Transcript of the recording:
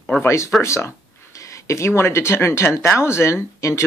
or vice versa. If you wanted to turn 10,000 into